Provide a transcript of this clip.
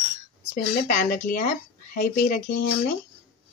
उस पर हमने पैन रख लिया है, हाई पे ही रखे हैं हमने।